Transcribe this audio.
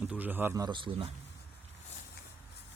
Дуже гарна рослина.